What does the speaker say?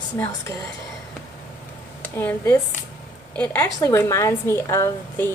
Smells good. And this, it actually reminds me of the